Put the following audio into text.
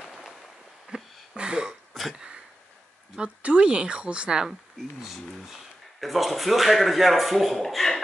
Wat doe je in godsnaam? Jezus. Het was nog veel gekker dat jij aan het vloggen was.